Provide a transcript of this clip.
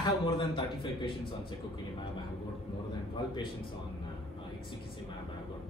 I have more than 35 patients on secukinumab. I have got more than 12 patients on ixekizumab. I have got